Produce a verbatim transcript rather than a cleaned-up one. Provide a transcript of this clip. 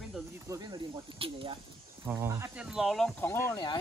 边就是左边就另外一节的啊。哦。啊，这路拢空好尔。